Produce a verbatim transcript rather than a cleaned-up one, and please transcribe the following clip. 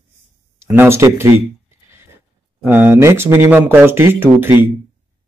Now step three. Uh, next minimum cost is two three.